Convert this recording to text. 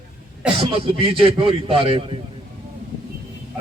ಮತ್ತು ಬಿಜೆಪಿ ಅವರು ಇದ್ದಾರೆ.